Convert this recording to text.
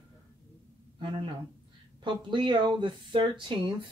I don't know. Pope Leo the 13th.